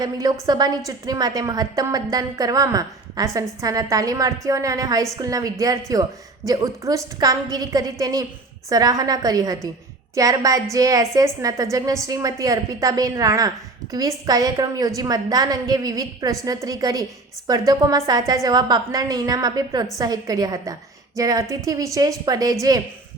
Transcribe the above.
આગામી લોકસભાની ચૂંટણી માટે મહત્તમ મતદાન કરવામાં આ સંસ્થાના તાલીમાર્થીઓને અને હાઈસ્કૂલના વિદ્યાર્થીઓ જે ઉત્કૃષ્ટ કામગીરી કરી તેની સરાહના કરી હતી. ત્યારબાદ જેએસએસના તજજ્ઞ શ્રીમતી અર્પિતાબેન રાણા ક્વિઝ કાર્યક્રમ યોજી મતદાન અંગે વિવિધ પ્રશ્નોત્તરી કરી સ્પર્ધકોમાં સાચા જવાબ આપનારને ઇનામ આપી પ્રોત્સાહિત કર્યા હતા. જ્યારે અતિથિ વિશેષ પદે જે.